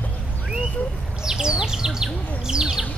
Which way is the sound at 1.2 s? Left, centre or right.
Centre.